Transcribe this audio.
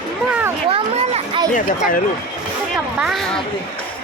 บอกว่าเมื่อไหร่ เนี่ยจะไปแล้วลูก จะกลับบ้าน